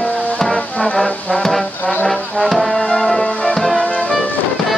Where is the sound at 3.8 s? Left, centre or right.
Left.